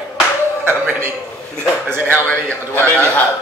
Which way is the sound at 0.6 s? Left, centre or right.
Right.